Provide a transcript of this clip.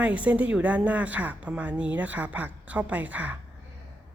เส้นที่อยู่ด้านหน้าค่ะ ประมาณนี้นะคะผลักเข้าไปค่ะ